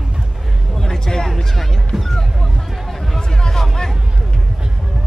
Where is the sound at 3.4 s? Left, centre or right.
Centre.